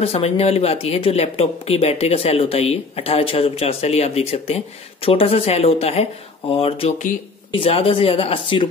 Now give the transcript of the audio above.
समझने वाली बात यह है, जो लैपटॉप की बैटरी का सेल होता है ये 18650 सेल, ये आप देख सकते हैं, छोटा सा सेल होता है और जो कि ज़्यादा से ज़्यादा 80 रुपये।